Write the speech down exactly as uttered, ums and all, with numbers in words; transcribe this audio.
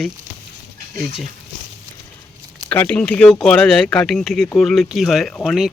এই যে কাটিং থেকেও করা যায়। কাটিং থেকে করলে কি হয়, অনেক।